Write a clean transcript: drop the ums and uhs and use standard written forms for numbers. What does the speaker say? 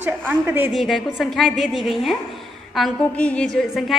अंक दे दिए गए, कुछ संख्याएं दे दी गई हैं, अंकों की ये जो संख्याएं।